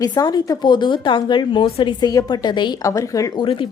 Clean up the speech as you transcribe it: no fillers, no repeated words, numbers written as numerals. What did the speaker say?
விசாரித்த போது தாங்கள் மோசடி செய்யப்பட்டதை அவர்கள் உறுதி.